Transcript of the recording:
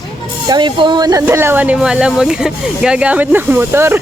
Kami po muna dalawa ni Mala gagamit ng motor.